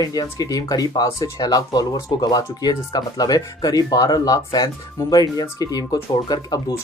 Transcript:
Indians की team करीब 5 से 6 लाख फॉलोअर्स को गंवा चुकी है, जिसका मतलब है करीब 12 लाख फैंस मुंबई इंडियंस की टीम को छोड़कर अब दूसरी